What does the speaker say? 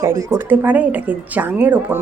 Carry করতে পারে। এটাকে জাঙের ওপর।